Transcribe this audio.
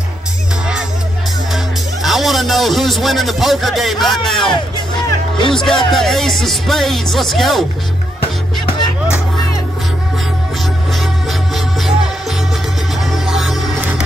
I want to know who's winning the poker game right now. Who's got the ace of spades? Let's go.